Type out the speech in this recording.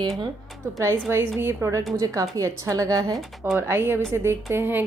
हैं। तो price wise भी ये प्रोडक्ट मुझे काफ़ी अच्छा लगा है। और आइए अब इसे देखते हैं।